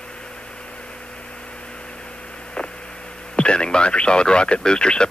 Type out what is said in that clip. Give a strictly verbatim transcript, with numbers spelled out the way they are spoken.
Standing by for solid rocket booster separation.